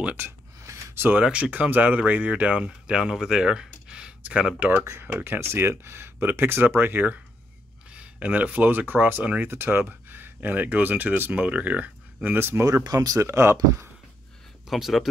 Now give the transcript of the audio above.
So it actually comes out of the radiator down over there. It's kind of dark, I can't see it, but it picks it up right here, and then it flows across underneath the tub, and it goes into this motor here. And then this motor pumps it up to